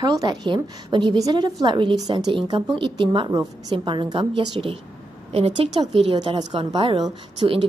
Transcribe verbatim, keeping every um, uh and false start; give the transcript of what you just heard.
Hurled at him when he visited a flood relief centre in Kampung Itin Maarof, Simpang Renggam, yesterday. In a TikTok video that has gone viral, two individuals.